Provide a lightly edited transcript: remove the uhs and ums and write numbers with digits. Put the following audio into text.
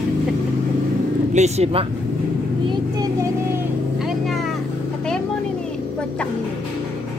Licin, Mak. Licin ini airnya ketimun ini, bocang ini.